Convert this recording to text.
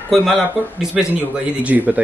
कोई माल आपको डिस्पैच नहीं होगा। ये देखिए। जी बताइए।